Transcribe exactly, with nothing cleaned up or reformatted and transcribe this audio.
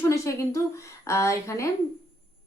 সে কিন্তু এখানে।